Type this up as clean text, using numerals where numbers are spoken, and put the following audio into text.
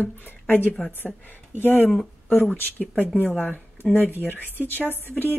Одеваться. Я им ручки подняла наверх сейчас время.